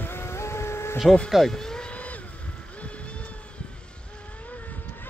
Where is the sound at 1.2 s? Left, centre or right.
Centre.